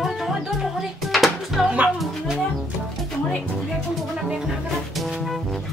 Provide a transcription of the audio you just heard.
Tongori, do tongori. Ma. Tongori, bag tongori, bag na.